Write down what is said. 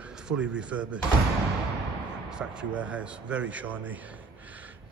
Fully refurbished factory warehouse, very shiny.